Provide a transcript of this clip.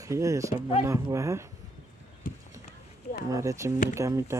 ये सब बना हुआ है हमारे चिमनी का मीठा।